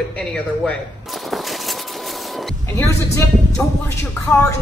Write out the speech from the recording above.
it any other way. And here's a tip, don't wash your car in